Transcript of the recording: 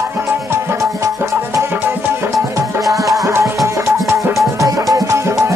रे।